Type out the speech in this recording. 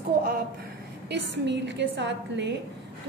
को आप इस मील के साथ लें। तो।